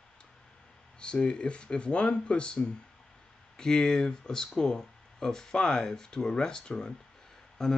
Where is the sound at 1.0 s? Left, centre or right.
Left.